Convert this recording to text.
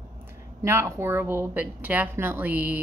Not horrible, but definitely